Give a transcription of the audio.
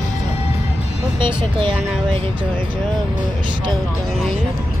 We're basically on our way to Georgia. We're still going.